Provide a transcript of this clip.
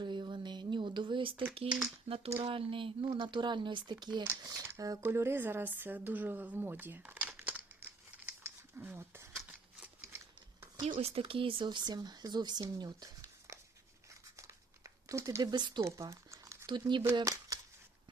Вони нюдовий ось такий натуральний. Ну, натуральні ось такі кольори зараз дуже в моді. От. І ось такий зовсім, зовсім нюд. Тут іде без топа. Тут ніби.